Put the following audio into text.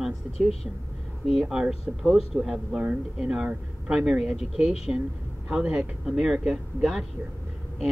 Constitution. We are supposed to have learned in our primary education how the heck America got here.